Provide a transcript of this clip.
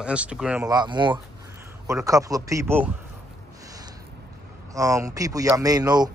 Instagram a lot more with a couple of people. People y'all may know.